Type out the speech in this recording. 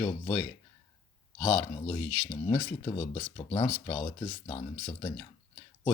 Ви гарно логічно мислите, ви без проблем справитесь з даним завданням.